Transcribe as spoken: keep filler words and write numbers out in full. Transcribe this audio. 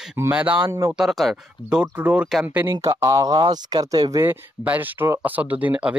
मैदान में उतरकर door to door campaigning का आगाज़ करते हुए बैरिस्टर असदुद्दीन।